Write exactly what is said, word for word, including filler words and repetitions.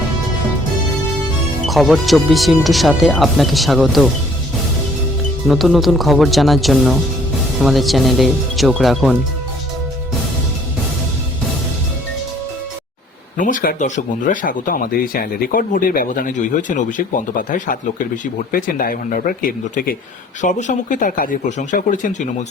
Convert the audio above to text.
খবর চব্বিশ ইন্টুর সাথে আপনাকে স্বাগত। নতুন নতুন খবর জানার জন্য আমাদের চ্যানেলে চোখ রাখুন। নমস্কার দর্শক বন্ধুরা, স্বাগত আমাদের এই চ্যানেলে। রেকর্ড ভোটের ব্যবধানে জয়ী হয়েছেন অভিষেক বন্দ্যোপাধ্যায়। সাত লক্ষের বেশি ভোট পেয়েছেন ডায়মন্ড হারবার কেন্দ্র থেকে। সর্বসমক্ষে তার কাজের প্রশংসা করেছেন তৃণমূল।